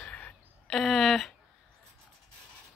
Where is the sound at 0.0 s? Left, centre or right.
Centre.